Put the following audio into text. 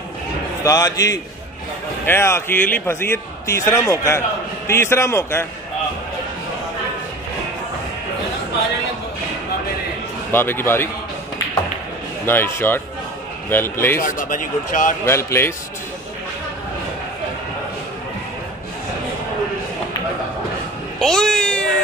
उस्ताद जी ए अखीरली फंसी है, तीसरा मौका है, तीसरा मौका है। बाबे की बारी। Nice shot, well placed. Baba ji, good shot, well placed.